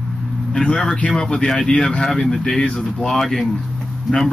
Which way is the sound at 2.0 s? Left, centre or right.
Centre.